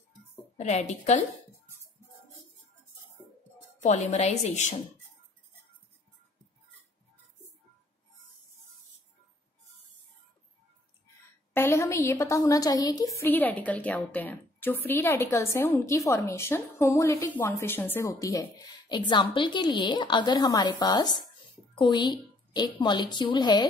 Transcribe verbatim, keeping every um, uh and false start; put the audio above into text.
Radical polymerisation. पहले हमें ये पता होना चाहिए कि फ्री रेडिकल क्या होते हैं। जो फ्री रेडिकल्स हैं उनकी formation homolytic bond fission से होती है। एग्जाम्पल के लिए अगर हमारे पास कोई एक मॉलिक्यूल है।